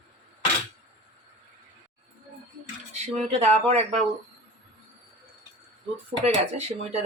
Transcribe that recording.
সিমুইটা দেওয়ার পর একবার দুধ ফুটে গেছে, সিমুইটা।